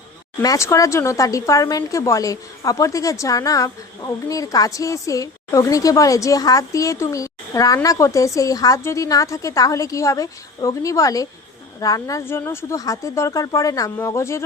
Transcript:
Match করার জন্য তার ডিপার্টমেন্টকে বলে। অপরদিকে জানাব অগ্নির কাছে এসে অগ্নিকে বলে, যে হাত দিয়ে তুমি রান্না করতে সেই হাত যদি না থাকে তাহলে কি হবে? অগ্নি বলে, রান্নার জন্য শুধু হাতের দরকার পড়ে না, মগজের।